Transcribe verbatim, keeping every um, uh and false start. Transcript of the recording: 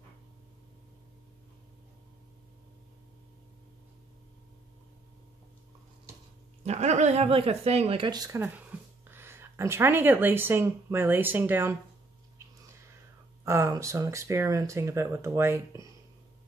Now, I don't really have like a thing, like I just kind of, I'm trying to get lacing, my lacing down. Um, so I'm experimenting a bit with the white.